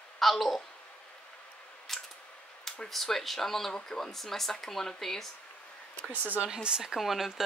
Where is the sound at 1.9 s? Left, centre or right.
Centre.